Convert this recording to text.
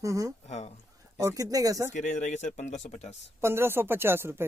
हाँ। और कितने का सर? इसकी रेंज रहेगी सर 1550। 1550 रुपए।